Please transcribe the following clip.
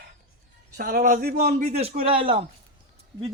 সারাটা জীবন বিদেশ করে আইলাম।